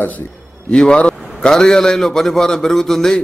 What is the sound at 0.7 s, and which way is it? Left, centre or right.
Vehicle, centre.